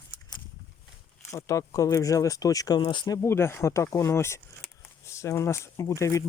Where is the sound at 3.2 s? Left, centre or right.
Left.